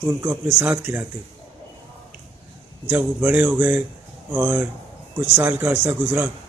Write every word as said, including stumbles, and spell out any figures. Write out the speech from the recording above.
तो उनको अपने साथ खिलाते। जब वो बड़े हो गए और कुछ साल का अरसा गुज़रा।